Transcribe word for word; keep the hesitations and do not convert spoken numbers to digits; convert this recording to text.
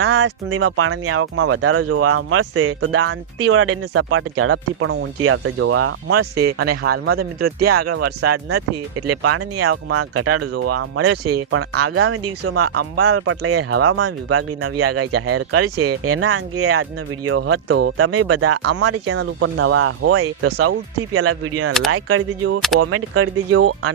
બનાસ નદીમાં પાણીની આવકમાં વધારો જોવા મળશે તો દાંતીવાડા ડેમની સપાટી ઝડપથી પણ ઊંચી આવતા જોવા મળશે. અને હાલમાં તો મિત્રો ત્યાં આગળ વરસાદ નથી એટલે પાણીની આવકમાં ઘટાડો જોવા મળ્યો છે. પણ આગામી દિવસોમાં અંબાલાલ પટેલે હવામાન વિભાગની નવી આગાહી જાહેર કરી છે, એના અંગે આજનો વિડીયો હતો. તમે બધા અમારી ચેનલ ઉપર નવા હોય તો સૌથી પહેલા વિડીયોને લાઈક કરી દેજો, કોમેન્ટ કરી દેજો.